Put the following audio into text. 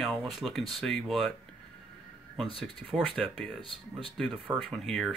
Now let's look and see what 164 step is. Let's do the first one here.